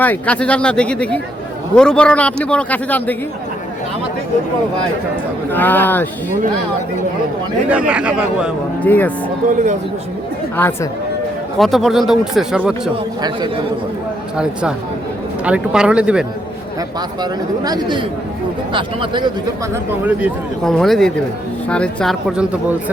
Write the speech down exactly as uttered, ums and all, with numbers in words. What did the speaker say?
ভাই কাছে যান না, দেখি দেখি। গরু বড় না আপনি বড়? কাছে যান দেখি। আমার থেকে গরু বড় ভাই। আস, ঠিক আছে। আচ্ছা, কত পর্যন্ত উঠছে সর্বোচ্চ? সাড়ে চার। আর একটু পার হলে দিবেন? হ্যাঁ, পাঁচ পার হলে দেবো, না যদি কাস্টমার থেকে দুশো পাঁচ হাজার কম হলে দিয়ে। কম হলে দিয়ে দেবেন। সাড়ে চার পর্যন্ত বলছে।